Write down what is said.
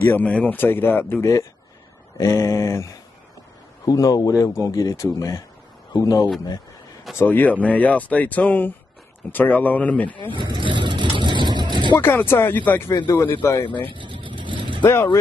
Yeah, man, we're gonna take it out, do that. And who knows what we're gonna get into, man. Who knows, man. So yeah, man, y'all stay tuned and turn y'all on in a minute. What kind of time you think you finna do anything, man? They already.